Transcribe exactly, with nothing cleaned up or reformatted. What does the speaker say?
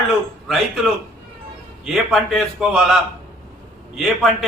వాళ్ళు రైతులు ఏ పంట వేసుకోవాలా, ఏ పంట.